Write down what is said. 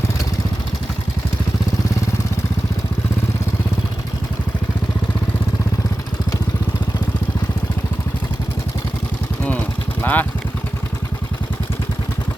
มา